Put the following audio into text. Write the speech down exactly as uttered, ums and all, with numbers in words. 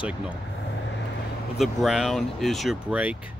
Signal. The brown is your brake.